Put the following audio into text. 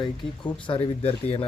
की खूप सारे विद्यार्थी येणार.